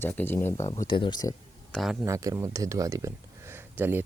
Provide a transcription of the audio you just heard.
যাকে জিনে বা ভূতে ধরছে তার নাকের মধ্যে ধোঁয়া দিবেন, জ্বালিয়ে।